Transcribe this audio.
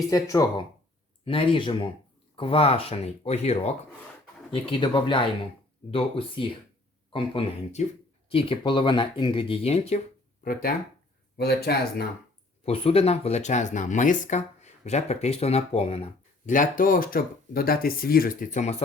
Після чого наріжемо квашений огірок, який додаємо до усіх компонентів. Тільки половина інгредієнтів, проте величезна посудина, величезна миска вже практично наповнена. Для того, щоб додати свіжості цьому